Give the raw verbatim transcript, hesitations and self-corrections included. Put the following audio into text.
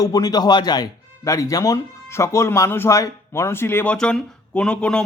উপনীত হওয়া যায় দাঁড়ি। যেমন, সকল মানুষ হয় মরণশীল এ বচন, কোনো কোনো।